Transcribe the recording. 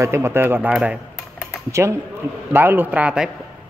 ទៅ motor ក៏ដើរដែរអញ្ចឹងដើរលុះត្រាតែ។